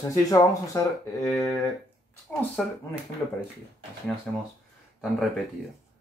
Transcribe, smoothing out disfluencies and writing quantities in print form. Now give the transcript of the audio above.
Sencillo, vamos a hacer un ejemplo parecido, así no hacemos tan repetido.